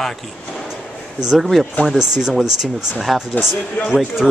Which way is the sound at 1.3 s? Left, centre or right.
Centre.